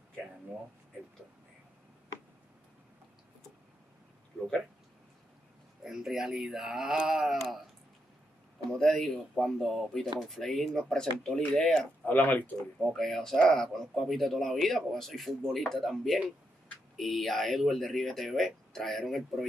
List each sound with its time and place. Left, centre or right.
5.9 s speech: centre
8.7 s speech: centre
12.1 s speech: left
12.9 s speech: centre